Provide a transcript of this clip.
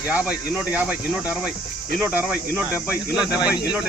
50, 250, 260, 260, 270, 270, 200.